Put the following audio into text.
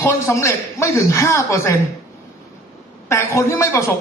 คนสำเร็จไม่ถึง 5%แต่คนที่ไม่ประสบ